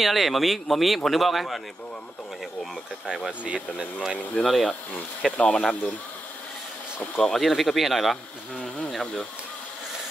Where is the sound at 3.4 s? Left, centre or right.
Right.